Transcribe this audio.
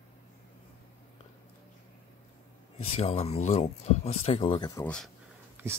You see all them little, let's take a look at those. These